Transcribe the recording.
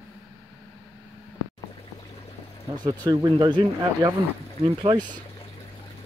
That's the two windows in, out the oven and in place.